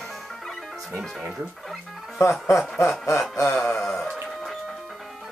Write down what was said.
His name is Andrew? Ha ha ha ha ha.